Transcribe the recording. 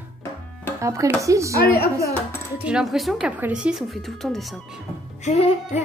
Après les 6, Allez, hop là. J'ai l'impression qu'après les 6, on fait tout le temps des 5.